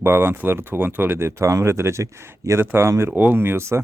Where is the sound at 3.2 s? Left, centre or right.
Right.